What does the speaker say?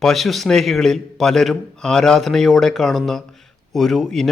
പശുസ്നേഹികളിൽ പലരും ആരാധനയോടെ കാണുന്ന ഒരു.